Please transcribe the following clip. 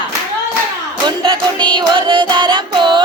குன்றக்குடி ஒரு தரம்.